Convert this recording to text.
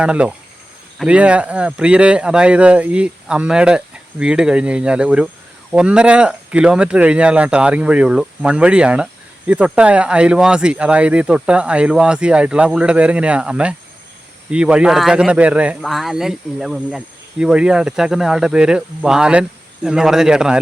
ആണല്ലോ. പ്രിയരെ, അതായത് ഈ അമ്മയുടെ വീട് കഴിഞ്ഞ് കഴിഞ്ഞാൽ ഒരു 1.5 കിലോമീറ്റർ കഴിഞ്ഞാലാണ് ടാറിങ് വഴിയുള്ളൂ, മൺവഴിയാണ്. ഈ തൊട്ട അയൽവാസി, അതായത് ഈ തൊട്ട അയൽവാസി ആയിട്ടുള്ള ആ പുള്ളിയുടെ പേരെങ്ങനെയാ അമ്മേ? ഈ വഴി അടച്ചാക്കുന്ന പേരെ? ബാലൻ ഇലവുങ്കൽ. ഈ വഴി അടച്ചാക്കുന്ന ആളുടെ പേര് ബാലൻ എന്ന് പറഞ്ഞ ചേട്ടനാ.